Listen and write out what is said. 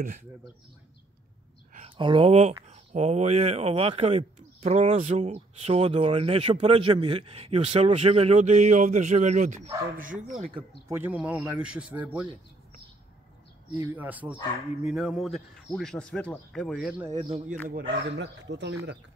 Sve, brate moj. Ali ovo je ovakav i prolaz u suvodu, ali neću pređem i u selu žive ljudi i ovde žive ljudi. Pa žive, ali kad pođemo malo najviše sve je bolje. I asfalt, i mi nemamo ovde ulična svetla, evo jedna gore, ovde je mrak, totalni mrak.